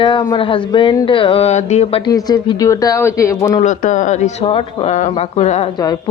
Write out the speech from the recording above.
আমার হাজবেন্ড দিয়ে পাঠিয়েছে ভিডিওটা, ওই যে বনলতা রিসর্ট, বাঁকুড়া জয়পুর।